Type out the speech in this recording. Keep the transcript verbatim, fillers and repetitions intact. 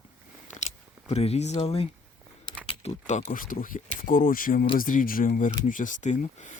Прирізали. Тут також трохи вкорочуємо, розріджуємо верхню частину.